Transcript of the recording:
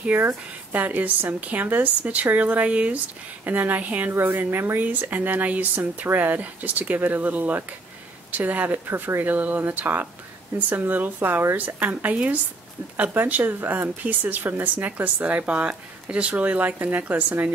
Here, that is some canvas material that I used, and then I hand wrote in memories, and then I used some thread just to give it a little look, to have it perforate a little on the top, and some little flowers. I used a bunch of pieces from this necklace that I bought. I just really like the necklace, and I